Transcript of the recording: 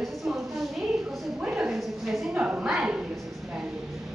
Los hace un montón lejos, es bueno que los extrañes, es normal que los extrañes.